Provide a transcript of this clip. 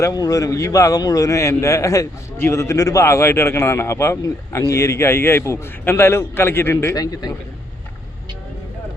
മുഴുവനും ഈ ഭാഗം മുഴുവനും എന്റെ ജീവിതത്തിന്റെ ഒരു ഭാഗമായിട്ട് കിടക്കണതാണ്. അപ്പം അംഗീകരിക്കായി പോകും. എന്തായാലും കലക്കിയിട്ടുണ്ട്. Thank you, thank you.